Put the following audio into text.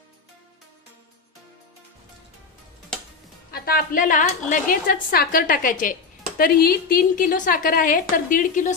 आता आपल्याला लगेचच साखर टाकायची आहे. तर ही 3 किलो साखर आहे, तर 1.5 किलो.